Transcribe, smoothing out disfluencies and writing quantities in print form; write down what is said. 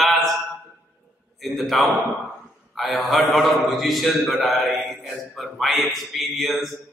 In the town. I have heard a lot of musicians, but I, as per my experience,